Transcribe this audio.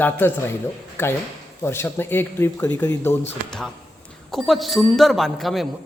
जातच राहिलो कायम, वर्षातनं एक ट्रिप, कधी कधी दोनसुद्धा. खूपच सुंदर बांधकाम आहे.